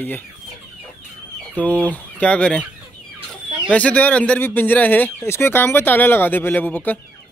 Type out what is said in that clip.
ये तो क्या करें, वैसे तो यार अंदर भी पिंजरा है, इसको एक काम कर ताला लगा दे पहले अबू बकर।